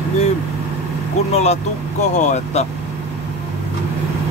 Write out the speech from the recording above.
Niin kunnolla tukkoho, että.